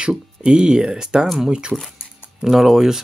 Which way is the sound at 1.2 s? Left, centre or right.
Centre.